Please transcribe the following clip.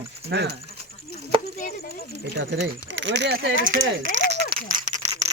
না। এটা আছে রে। ওইটা আছে, এটা শেষ।